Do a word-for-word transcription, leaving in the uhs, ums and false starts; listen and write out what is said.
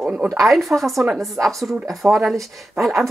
und, und einfacher, sondern es ist absolut erforderlich, weil einfach